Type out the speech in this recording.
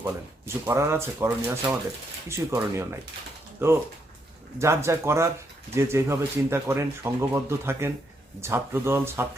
বলেন? কিছু করার আছে? করণীয় আছে আমাদের? কিছুই করণীয় নাই। তো যার যা করার, যে যেভাবে চিন্তা করেন, সংঘবদ্ধ থাকেন, ছাত্রদল, ছাত্র।